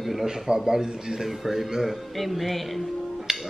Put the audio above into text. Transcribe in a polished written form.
Be nurturing for our bodies in Jesus' name we pray, amen. Amen.